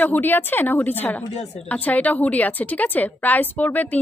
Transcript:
Hoodie আছে না hoodie ছাড়া? আচ্ছা, এটা হুডি আছে, ঠিক আছে। প্রাইস পড়বে।